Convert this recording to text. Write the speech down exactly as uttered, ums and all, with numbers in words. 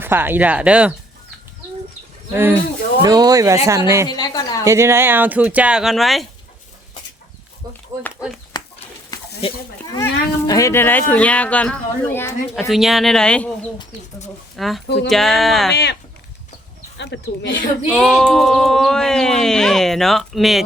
ฝากอีหล่ะเด้อ เออโดยว่าซั่นแน่ เฮ็ดจังไดเอาถูจ้าก่อนไว้ โอ้ยโอ้ย เอาเฮ็ดได้ไดถูหญ้าก่อน เอาถูหญ้าได้ได อ่ะถูจ้า แม่ เอาไปถูแม่ โอ้ยเนาะแม่